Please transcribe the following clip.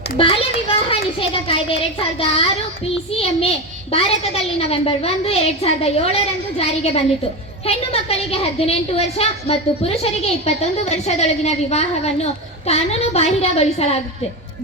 ಬಾಲ್ಯ ವಿವಾಹ ನಿಷೇಧ ಕಾಯ್ದೆ 2006 PCMA ಭಾರತದಲ್ಲಿ ನವೆಂಬರ್ 1, 2007ರಂದು ಜಾರಿಗೆ ಬಂದಿತು. ಹೆಣ್ಣು ಮಕ್ಕಳಿಗೆ 18 ವರ್ಷ ಮತ್ತು ಪುರುಷರಿಗೆ 21 ವರ್ಷದೊಳಗಿನ ವಿವಾಹವನ್ನು ಕಾನೂನು ಬಾಹಿರಗೊಳಿಸಲಾಗುತ್ತೆ.